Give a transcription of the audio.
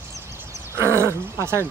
Asen.